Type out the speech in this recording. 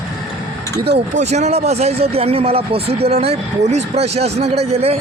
इथं उपोषणाला बसायचं, त्यांनी मला बसू दिलं नाही. पोलीस प्रशासनाकडे गेले.